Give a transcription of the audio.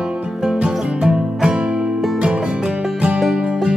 (no speech)